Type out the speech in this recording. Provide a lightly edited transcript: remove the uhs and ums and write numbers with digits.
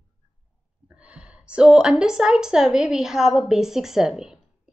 So under site survey, we have a basic survey.